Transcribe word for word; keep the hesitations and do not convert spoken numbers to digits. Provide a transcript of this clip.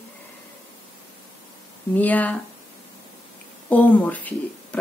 Μία όμορφη.